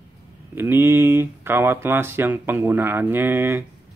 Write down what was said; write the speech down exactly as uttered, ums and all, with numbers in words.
Ini kawat las yang penggunaannya.